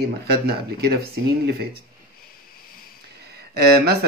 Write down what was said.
ما خدنا قبل كده في السنين اللي فاتت. مثلا.